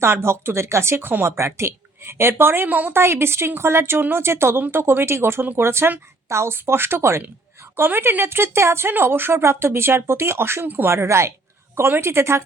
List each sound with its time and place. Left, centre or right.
0.0 s speech: right
2.9 s speech: right
10.9 s speech: right